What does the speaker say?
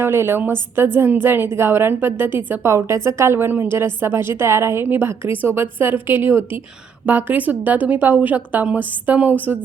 बनवलेलं मस्त झणझणीत गावरान पद्धतीचं पावट्याचं कालवण म्हणजे रस्सा भाजी तयार आहे. मी भाकरीसोबत सर्व केली होती. भाकरीसुद्धा तुम्ही पाहू शकता मस्त मऊसूद.